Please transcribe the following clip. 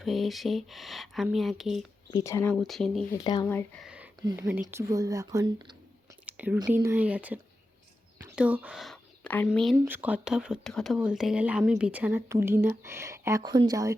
হয়ে এসে আমি আগে বিছানা গুছিয়ে নিই, এটা আমার মানে কী বলবো এখন রুটিন হয়ে গেছে। তো আর মেন কথা, সত্যি কথা বলতে গেলে আমি বিছানা তুলি না। এখন যাও।